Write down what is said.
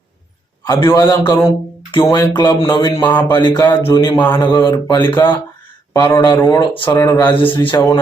अभिवादन करून क्युवाईन क्लब, नवीन महापालिका, जुनी महानगरपालिका, पारोडा रोड, सरळ राजर्षी शाहू.